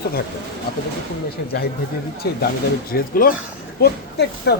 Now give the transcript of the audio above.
থাকবেন। আপনাদেরকে পূর্ণিমা জাহিদ ভাই দিয়ে দিচ্ছে এই দামি দামি ড্রেসগুলো প্রত্যেকটা।